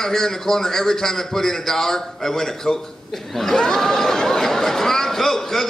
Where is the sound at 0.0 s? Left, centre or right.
Centre.